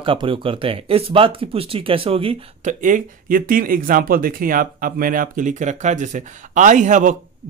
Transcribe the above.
का प्रयोग करते हैं। इस बात की पुष्टि कैसे होगी? तो एक ये तीन एग्जाम्पल देखें आप मैंने आपके लिख के रखा है। जैसे I have a